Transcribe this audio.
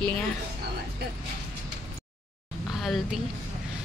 लिए हल्दी।